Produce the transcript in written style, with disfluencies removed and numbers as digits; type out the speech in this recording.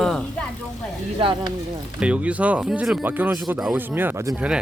이가 안 좋은 거야. 일하라는 거야. 네, 여기서 손질을 맡겨놓으시고 나오시면 맞은편에.